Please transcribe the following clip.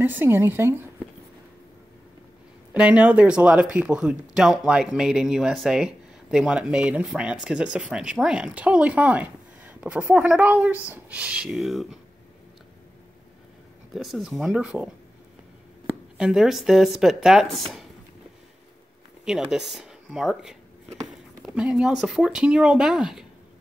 Missing anything. And I know there's a lot of people who don't like made in USA. They want it made in France because it's a French brand. Totally fine. But for $400, shoot. This is wonderful. And there's this, but that's, you know, this mark. But man, y'all, it's a 14-year-old bag.